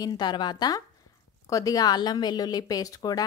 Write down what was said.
తర్వాత కొద్దిగా అల్లం వెల్లుల్లి పేస్ట్ కూడా